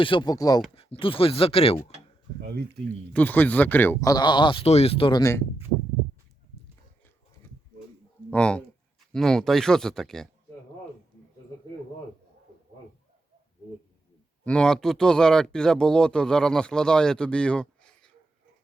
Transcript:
Все поклав. Тут хоч закрив. А відти ні. Тут хоч закрив. А з тої сторони. О. Ну, та й що це таке? Це газ, це закрив газ, щоб газ болоті не було. Ну, а тут то зараз піде болото, зараз наскладає тобі його.